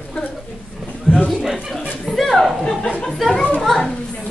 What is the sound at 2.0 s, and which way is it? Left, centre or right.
Speech, centre.